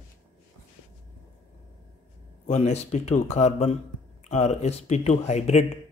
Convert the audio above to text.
One sp2 carbon or sp2 hybrid.